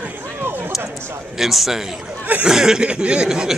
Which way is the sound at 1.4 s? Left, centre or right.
Centre.